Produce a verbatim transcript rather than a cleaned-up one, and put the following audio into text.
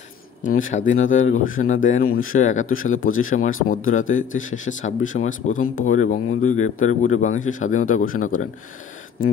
স্বাধীনতার ঘোষণা দেন উনিশশো একাত্তর সালে পঁচিশে মার্চ মধ্যরাতে। শেষে ছাব্বিশে মার্চ প্রথম প্রহরে বঙ্গবন্ধু গ্রেপ্তারের পূর্বে বাংলাদেশের স্বাধীনতা ঘোষণা করেন।